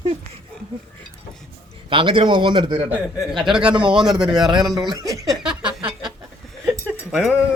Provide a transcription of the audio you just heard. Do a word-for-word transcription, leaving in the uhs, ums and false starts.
കാക്കച്ചിയുടെ മുഖം ഒന്ന് എടുത്തു കേട്ടോ, കച്ചവടക്കാരന്റെ മുഖം ഒന്ന് എടുത്തിട്ട് വേറെ രണ്ടു.